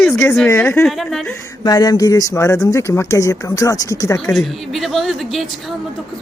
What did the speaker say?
Muyuz gezmeye? Meryem nerede? Meryem geliyor şimdi, aradım, diyor ki makyaj yapıyorum. Dur azıcık 2 dakika diyor. Ay, bir de bana dedi geç kalma 9.